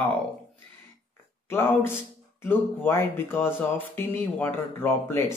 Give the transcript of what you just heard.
Clouds look white because of tiny water droplets.